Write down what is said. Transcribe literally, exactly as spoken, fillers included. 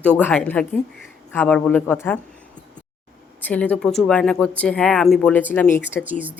তো গায়ে লাগে, খাবার বলে কথা। ছেলে তো প্রচুর বায়না করছে। হ্যাঁ, আমি বলেছিলাম এক্সট্রা চিজ।